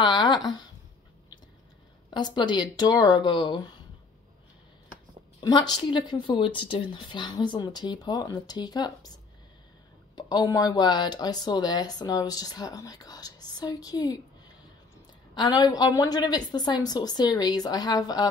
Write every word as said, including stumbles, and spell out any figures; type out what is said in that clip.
That, that's bloody adorable. I'm actually looking forward to doing the flowers on the teapot and the teacups. But oh my word, I saw this and I was just like, oh my god, it's so cute. And I, I'm wondering if it's the same sort of series. I have um,